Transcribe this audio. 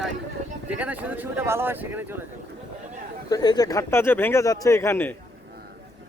যেখানে সুযোগ সুবিধা ভালো হয় সেখানে চলে যায়। তো এই যে ঘাটটা যে ভেঙে যাচ্ছে এখানে।